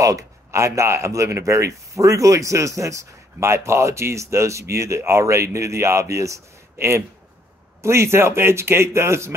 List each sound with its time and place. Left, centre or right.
0.0 s speech: right